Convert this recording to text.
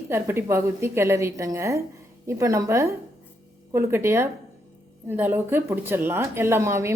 கருப்பட்டி பாகு ஊற்றி கிளறிட்டேங்க. இப்போ நம்ம கொழுக்கட்டையாக இந்த அளவுக்கு பிடிச்சிடலாம். எல்லா மாவையும்.